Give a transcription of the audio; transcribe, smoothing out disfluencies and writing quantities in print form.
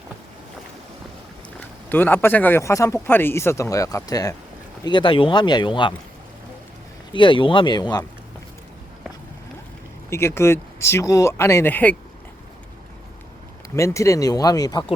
도현 아빠 생각에 화산 폭발이 있었던 거야 같아. 이게 다 용암이야, 용암. 이게 다 용암이야, 용암. 이게 그 지구 안에 있는 핵 mantle에 있는 용암이 밖으로.